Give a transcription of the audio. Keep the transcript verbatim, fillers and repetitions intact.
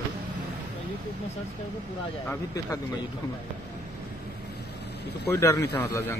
YouTube में search करोगे पूरा आ जाएगा। अभी दिखा दूंगा यूट्यूब में। इसको कोई डर नहीं था मतलब जंगल।